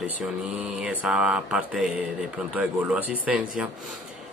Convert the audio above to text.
Presión y esa parte de pronto de gol o asistencia.